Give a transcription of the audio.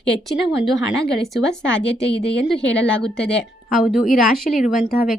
ಹೆಚ್ಚಿನ ಒಂದು ಹಣ ಗಳಿಸುವ ಸಾಧ್ಯತೆ ಇದೆ ಎಂದು ಹೇಳಲಾಗುತ್ತದೆ. ಹೌದು, ಈ ರಾಶಿಯಲ್ಲಿರುವಂತಹ.